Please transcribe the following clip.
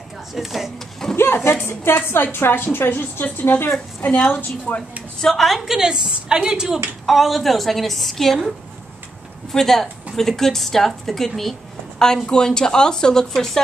Okay. Yeah, that's like trash and treasures, just another analogy for it. So I'm gonna do all of those. I'm gonna skim for the good stuff, the good meat. I'm going to also look for